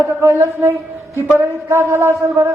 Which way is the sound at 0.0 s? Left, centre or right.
Right.